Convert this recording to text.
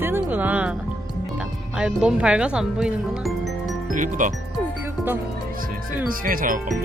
뜨는구나. 아, 너무 밝아서 안 보이는구나. 이거 예쁘다. 귀엽다. 그치. 응. 시간이 잘 안.